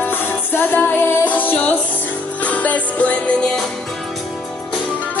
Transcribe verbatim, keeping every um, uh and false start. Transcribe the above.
Zadaję cios bezbłędnie.